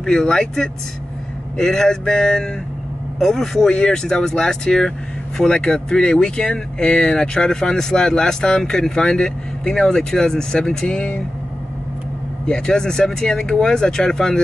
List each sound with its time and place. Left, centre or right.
0.0 s speech: centre
12.4 s speech: centre